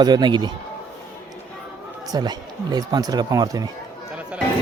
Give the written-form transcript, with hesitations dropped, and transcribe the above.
वाजवत नाही किती. चला, लयच पानसर गप्पा मारतो मी.